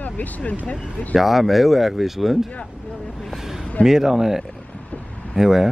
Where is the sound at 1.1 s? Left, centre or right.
Centre.